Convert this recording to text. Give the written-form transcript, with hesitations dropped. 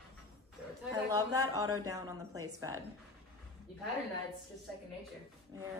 I love that auto down on the place bed. You pattern that, it's just second nature. Yeah.